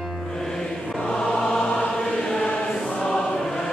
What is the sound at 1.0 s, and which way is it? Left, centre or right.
Choir, left.